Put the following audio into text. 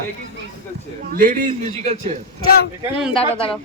Ladies musical chair. দাঁড়াও দাঁড়াও।